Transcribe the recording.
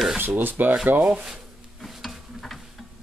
So let's back off.